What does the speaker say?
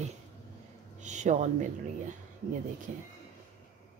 Shawl मिल रही है, ये देखें।